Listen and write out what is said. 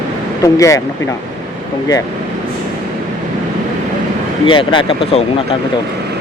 ตรงแยกนะพี่น้องตรงแยก แยกราชประสงค์นะครับท่านผู้ชม